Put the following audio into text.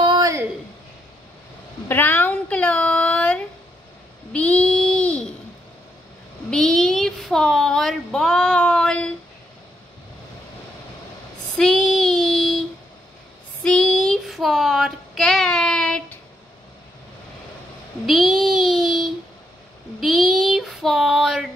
Brown color. B. B for ball. C. C for cat. D. D for